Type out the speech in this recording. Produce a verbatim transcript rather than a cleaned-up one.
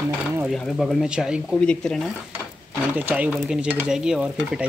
है। और यहाँ पे बगल में चाय को भी देखते रहना है, नहीं तो चाय उबल के नीचे गिर जाएगी और फिर पिटाई।